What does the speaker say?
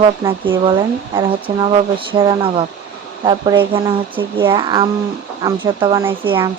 নাকি বলেন, এরা হচ্ছে নবাবের সেরা নবাব। তারপরে এখানে হচ্ছে গিয়া আমসত্ত্ব বানাইছি। আম।